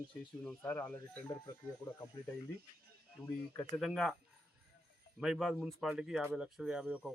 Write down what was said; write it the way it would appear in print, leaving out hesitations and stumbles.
చేసి ఉన్నాం sir. Already tender ప్రక్రియ కూడా కంప్లీట్ అయింది. ఇప్పుడు ఈ ఖచ్చితంగా మహిబాద్ మున్సిపాలిటీకి 50 లక్షలు 51.